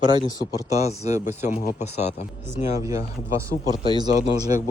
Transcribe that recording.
Передні супорта з B7 Passat. Зняв я два супорта і заодно вже як